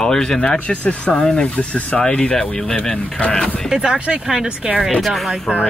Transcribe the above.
And that's just a sign of the society that we live in currently. It's actually kind of scary. I don't like that.